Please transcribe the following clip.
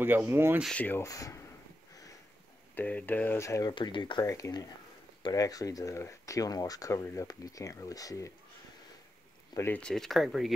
We got one shelf that does have a pretty good crack in it, but actually the kiln wash covered it up and you can't really see it. But it's cracked pretty good.